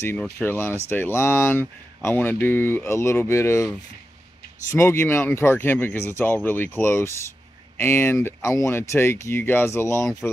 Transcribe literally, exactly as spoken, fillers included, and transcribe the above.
North Carolina state line. I want to do a little bit of Smoky Mountain car camping because it's all really close. And I want to take you guys along for